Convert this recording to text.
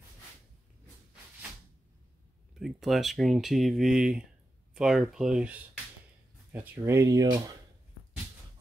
Big flat screen TV, fireplace, got your radio.